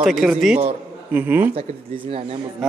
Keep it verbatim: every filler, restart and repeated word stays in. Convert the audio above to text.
Avtokredit. Bor. Avtokredit lizinglarni ham.